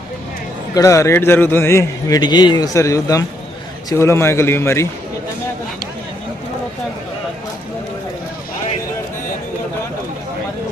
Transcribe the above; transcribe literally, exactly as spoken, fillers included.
ఇక్కడ రేట్ జరుగుతుంది వీటికి, ఒకసారి చూద్దాం. చెవుల మేకలు ఇవి మరి.